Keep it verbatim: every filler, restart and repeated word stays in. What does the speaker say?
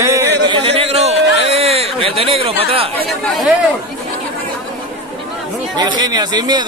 Eh, el de negro, eh, el de negro para atrás. Virginia, sin miedo.